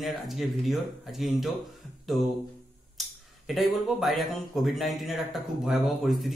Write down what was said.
আজকে ভিডিওর আজকে ইন্ট্রো। তো এটাই বলবো, বাইরে এখন কোভিড-19-এর একটা খুব ভয়াবহ পরিস্থিতি।